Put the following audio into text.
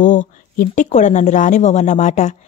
ఓ, ఇంటికి కూడా నన్ను రానివ్వమన్నమాట.